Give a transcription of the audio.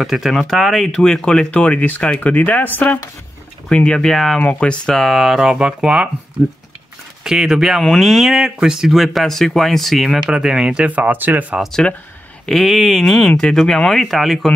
Potete notare i due collettori di scarico di destra, quindi abbiamo questa roba qua che dobbiamo unire questi due pezzi qua insieme, praticamente facile facile, e niente, dobbiamo avvitarli con